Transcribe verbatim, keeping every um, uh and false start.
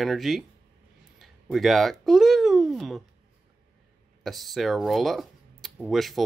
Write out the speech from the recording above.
Energy. We got Gloom, Acerola, Wishful.